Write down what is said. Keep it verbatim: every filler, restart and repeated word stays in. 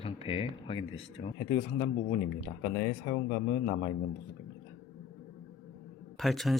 상태 확인되시죠? 헤드 상단 부분입니다. 약간의 사용감은 남아있는 모습입니다. 팔천.